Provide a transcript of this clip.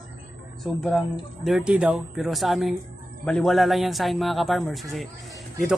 Sobrang dirty daw, pero sa amin baliwala lang yan sa amin mga ka-farmers kasi dito.